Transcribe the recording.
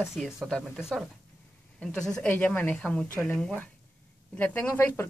Sí es totalmente sorda. Entonces ella maneja mucho el lenguaje. Y la tengo en Facebook.